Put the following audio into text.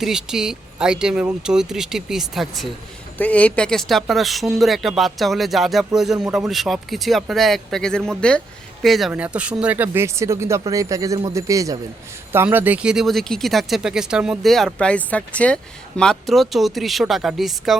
34টি item এবং 34টি piece থাকছে। তো এই প্যাকেজটা আপনারা সুন্দর একটা বাচ্চা হলে যা যা প্রয়োজন মোটামুটি সব কিছুই আপনারা এক প্যাকেজের মধ্যে পেয়ে যাবেন। এত সুন্দর একটা বেডশিটও কিন্তু আপনারা এই প্যাকেজের মধ্যে পেয়ে যাবেন। তো আমরা দেখিয়ে দেবো যে কী কী থাকছে প্যাকেজটার মধ্যে। আর প্রাইস থাকছে মাত্র 3400 টাকা, ডিসকাউন্ট।